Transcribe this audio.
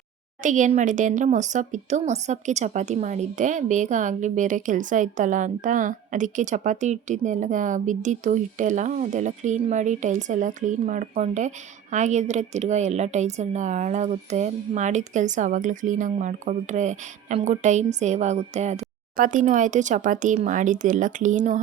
ಚಪಾತಿಗೆ ಏನು ಮಾಡಿದ್ದೆ ಅಂದರೆ ಮೊಸಪ್ಪಿತ್ತು, ಮೊಸಪ್ಪಿಗೆ ಚಪಾತಿ ಮಾಡಿದ್ದೆ. ಬೇಗ ಆಗಲಿ, ಬೇರೆ ಕೆಲಸ ಇತ್ತಲ್ಲ ಅಂತ ಅದಕ್ಕೆ ಚಪಾತಿ ಹಿಟ್ಟಿದ್ದೆಲ್ಲ ಬಿದ್ದಿತ್ತು ಹಿಟ್ಟೆಲ್ಲ, ಅದೆಲ್ಲ ಕ್ಲೀನ್ ಮಾಡಿ ಟೈಲ್ಸ್ ಎಲ್ಲ ಕ್ಲೀನ್ ಮಾಡಿಕೊಂಡೆ. ಹಾಗಿದ್ರೆ ತಿರ್ಗಾ ಎಲ್ಲ ಟೈಲ್ಸೆಲ್ಲ ಹಾಳಾಗುತ್ತೆ. ಮಾಡಿದ ಕೆಲಸ ಆವಾಗಲೇ ಕ್ಲೀನಾಗಿ ಮಾಡ್ಕೊಬಿಟ್ರೆ ನಮಗೂ ಟೈಮ್ ಸೇವ್ ಆಗುತ್ತೆ. ಅದು ಚಪಾತಿನೂ ಆಯಿತು, ಚಪಾತಿ ಮಾಡಿದ್ದೆಲ್ಲ ಕ್ಲೀನು.